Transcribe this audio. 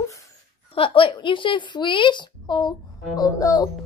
Wait, you say freeze? Oh no.